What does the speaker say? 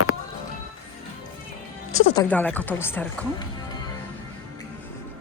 Co to tak daleko to lusterko?